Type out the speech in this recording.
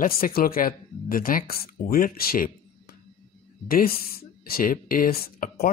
Let's take a look at the next weird shape. This shape is a